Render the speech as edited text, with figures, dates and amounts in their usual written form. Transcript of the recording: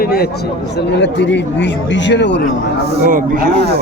30 20-এর করে। ও, 20-এর।